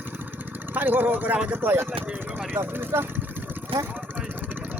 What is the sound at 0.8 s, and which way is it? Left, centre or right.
Speech, right.